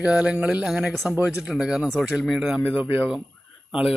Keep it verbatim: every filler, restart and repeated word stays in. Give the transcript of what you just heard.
കാലങ്ങളിൽ അങ്ങനെയൊക്കെ സംഭവിച്ചിട്ടുണ്ട്. കാരണം സോഷ്യൽ മീഡിയ അമിത ഉപയോഗം ആളുകൾ.